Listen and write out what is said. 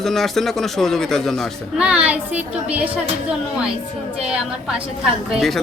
জন্য আসছেন না কোনো সহযোগিতার জন্য আসছেন? না, আইছি একটু বিয়ে শাদীর জন্য আইছি, যে আমার পাশে থাকবে। বিয়ে।